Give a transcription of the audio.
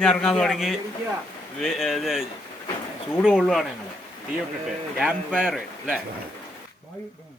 ഇറങ്ങാൻ തുടങ്ങി. ഇത് ചൂട് കൊള്ളുവാണ് ഞങ്ങൾ തീ ഇട്ടിട്ട് ക്യാമ്പ് ഫയർ അല്ലേ?